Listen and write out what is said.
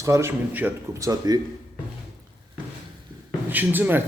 Çıxarış mülkiyyət kupçadır. İkinci mərtəbə.